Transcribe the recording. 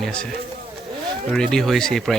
আছে, ৰেডি হৈছে প্ৰায়।